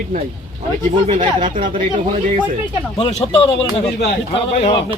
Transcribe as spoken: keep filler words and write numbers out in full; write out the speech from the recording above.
নাই। আপনি কি বলবেন, রাত- রাতে রাতে এটা ওখানে দিয়ে গেছে? কেন? বলেন, সত্য কথা বলেন এখন। মিথ্যা কথা বলেন।